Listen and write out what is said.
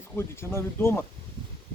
Сході чи навіть вдома.